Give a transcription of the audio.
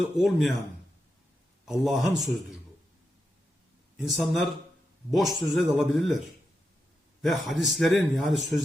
Olmayan Allah'ın sözüdür bu. İnsanlar boş söze dalabilirler. Ve hadislerin yani söz